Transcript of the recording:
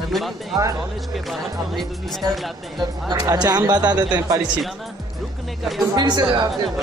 अच्छा, हम बता देते हैं, परीक्षित। तुम फिर से जवाब दे।